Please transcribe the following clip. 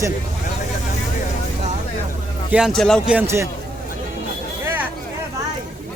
কে আনছে লাউ? কে আনছে?